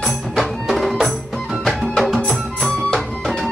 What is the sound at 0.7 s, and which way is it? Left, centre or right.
Music, centre.